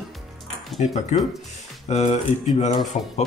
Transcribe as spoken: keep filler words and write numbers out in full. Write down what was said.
mais pas que. Euh, et puis bah, là, Funko Pop.